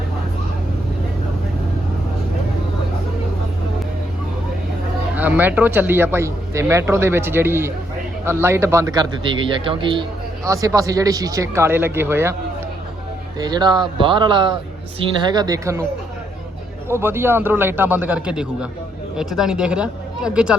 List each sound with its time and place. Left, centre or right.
5.1 s a man's voice: centre
13.4 s a man's voice: centre
16.9 s a man's voice: centre